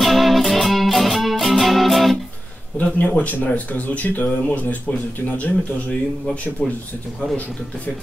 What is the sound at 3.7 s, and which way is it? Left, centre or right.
Speech, left.